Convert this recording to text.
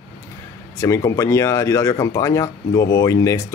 Siamo in compagnia di Dario Campagna, nuovo innesto.